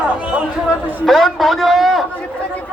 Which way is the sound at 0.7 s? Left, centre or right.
Right.